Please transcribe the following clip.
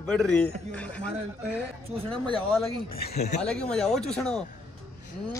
बढ़ रही है। चूसने में मजा आवा अलग ही मजा आओ चूसना।